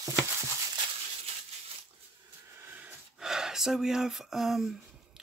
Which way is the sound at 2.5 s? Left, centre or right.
Right.